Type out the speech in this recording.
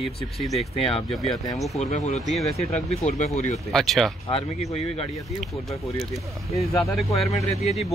Jeep Gypsy देखते हैं आप जब भी आते हैं वो 4x4 होती है, वैसे ट्रक भी 4x4 ही होते हैं। अच्छा। आर्मी की कोई भी गाड़ी आती है वो 4x4 ही होती है। ये ज़्यादा रिक्वायरमेंट रहती है जी।